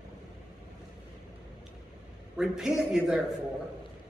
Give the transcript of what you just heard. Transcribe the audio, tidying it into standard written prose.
Repent ye therefore,